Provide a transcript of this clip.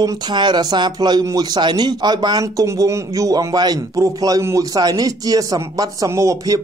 មថែរក្សាផ្លូវមួយខ្សែនេះឲ្យបានគង់វង្សយូរអង្វែង ព្រោះផ្លូវមួយខ្សែនេះជាសម្បត្តិសមូហភាព។